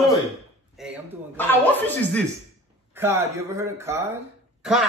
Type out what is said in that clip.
Doing? Hey, I'm doing good. What fish is this? Cod. You ever heard of cod? Cod.